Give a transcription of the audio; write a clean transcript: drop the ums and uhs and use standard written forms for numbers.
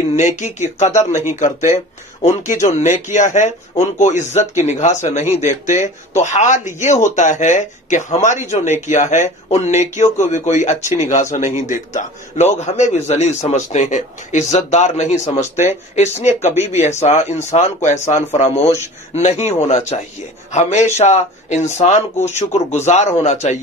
नेकी की कदर नहीं करते, उनकी जो नेकियां हैं उनको इज्जत की निगाह से नहीं देखते। तो हाल ये होता है कि हमारी जो नेकियां हैं उन नेकियों को भी कोई अच्छी निगाह से नहीं देखता। लोग हमें भी जलील समझते हैं, इज्जतदार नहीं समझते। इसलिए कभी भी ऐसा इंसान को एहसान फरामोश नहीं होना चाहिए, हमेशा इंसान को शुक्रगुजार होना चाहिए।